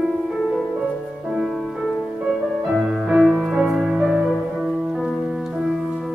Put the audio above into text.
(no speech)